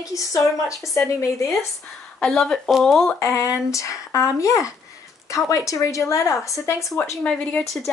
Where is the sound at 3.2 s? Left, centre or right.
Left.